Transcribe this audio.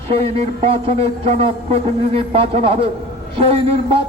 সেই নির্বাচনের জনপ্রতিনিধি নির্বাচন হবে। সেই নির্বাচন।